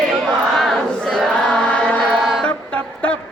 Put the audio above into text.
टप टप टप.